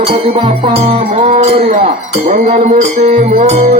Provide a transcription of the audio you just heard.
Ganpati Bappa Morya, Mangalmurti.